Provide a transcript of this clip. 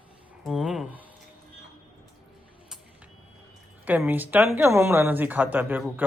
કઈ મિષ્ટાન કેમ હમણાં નથી ખાતા ભેગું કે?